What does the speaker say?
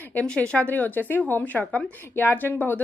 ఎం శేషాద్రి వచ్చేసి హోంశాఖ, యార్జంగ్ బహదూర్.